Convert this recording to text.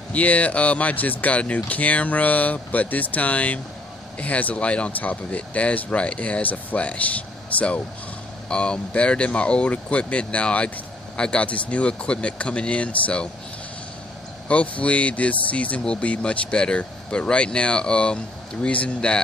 Yeah, I just got a new camera, but this time it has a light on top of it. That is right, it has a flash. So, better than my old equipment. Now I got this new equipment coming in, so hopefully this season will be much better. But right now, the reason that